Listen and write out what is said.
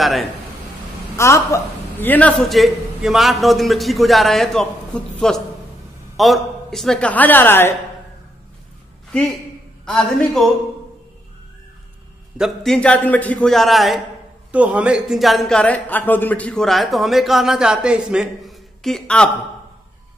रहे हैं। आप ये ना सोचे कि हम 8-9 दिन में ठीक हो जा रहे हैं तो आप खुद स्वस्थ। और इसमें कहा जा रहा है कि आदमी को जब 3-4 दिन में ठीक हो जा रहा है तो हमें 3-4 दिन कह रहे हैं, 8-9 दिन में ठीक हो रहा है, तो हमें कहना चाहते हैं इसमें कि आप।